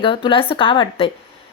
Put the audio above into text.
ग, तुला असं का वाटतंय?